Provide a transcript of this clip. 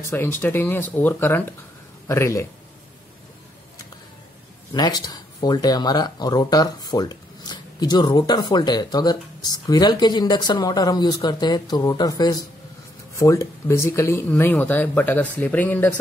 Instantaneous over current relay. Next fault है हमारा rotor fault. कि जो रोटर फॉल्ट है, तो अगर squirrel cage induction motor हम यूज करते हैं तो rotor phase fault basically नहीं होता है, बट अगर स्लिप रिंग induction